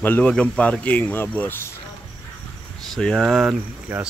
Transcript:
Maluwag ang parking, mga boss. So yan.